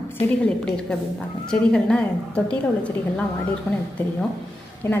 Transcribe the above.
செடிகள் எப்படி இருக்குது அப்படின்னு பார்க்கணும். செடிகள்னால் தொட்டியில் உள்ள செடிகள்லாம் வாடி இருக்கும்னு எனக்கு தெரியும். ஏன்னா